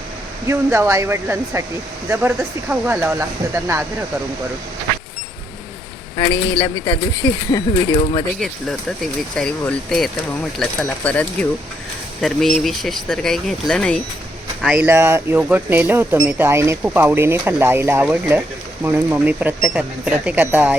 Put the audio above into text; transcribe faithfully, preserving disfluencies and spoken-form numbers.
घेऊन जाऊ आईवडिलांसाठी. जबरदस्ती खाऊ घालावं लागतं त्यांना आग्रह करून करून. आणि हिला मी त्या दिवशी व्हिडिओमध्ये घेतलं होतं, ते बिचारी बोलते, तर मग म्हटलं चला परत घेऊ. तर मी विशेष तर काही घेतलं नाही. आईला योगर्ट नेलं होतं मी, तर आईने खूप आवडीने खाल्लं, आईला आवडलं, म्हणून मग मी प्रत्येक प्रत्येक आता.